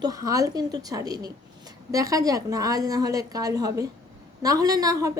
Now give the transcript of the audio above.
হাল কিন্তু ছাড়িনি। দেখা যাক না, আজ না হলে কাল হবে, না হলে না হবে।